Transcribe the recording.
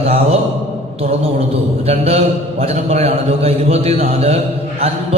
കർത്താവ് തുറന്നു കൊടുത്തു. രണ്ട് വചനം പറയാണ്, ലൂക്ക 24:50.